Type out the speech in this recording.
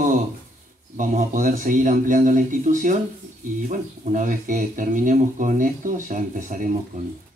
Vamos a poder seguir ampliando la institución y bueno, una vez que terminemos con esto ya empezaremos con